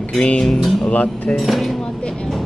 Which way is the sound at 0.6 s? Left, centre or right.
Centre.